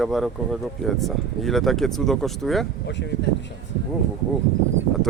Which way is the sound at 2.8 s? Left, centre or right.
Left.